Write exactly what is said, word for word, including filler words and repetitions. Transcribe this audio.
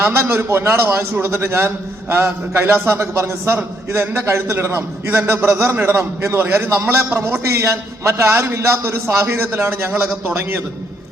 ഞാൻ തന്നെ ഒരു പൊന്നാട വാങ്ങിച്ചു കൊടുത്തിട്ട് ഞാൻ ആ, കൈലാസ് സാറിനൊക്കെ പറഞ്ഞു, സർ, ഇത് എന്റെ കഴുത്തിലിടണം, ഇത് എന്റെ ബ്രദറിനിടണം എന്ന് പറയും. കാര്യം നമ്മളെ പ്രൊമോട്ട് ചെയ്യാൻ മറ്റാരും ഇല്ലാത്തൊരു സാഹചര്യത്തിലാണ് ഞങ്ങളൊക്കെ തുടങ്ങിയത്.